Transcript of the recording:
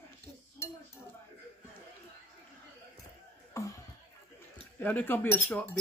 Yeah, this gonna be a short video.